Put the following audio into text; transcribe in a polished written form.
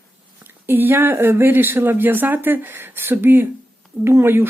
І я вирішила в'язати собі, думаю,